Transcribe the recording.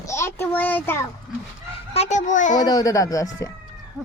এত বড় দাও, এত বড়। ও দাও, দাদু আসছে।